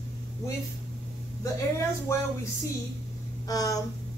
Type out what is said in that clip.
With the areas where we see